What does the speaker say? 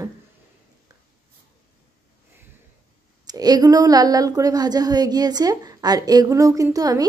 এগুলোও লাল লাল করে ভাজা হয়ে গিয়েছে, আর এগুলোও কিন্তু আমি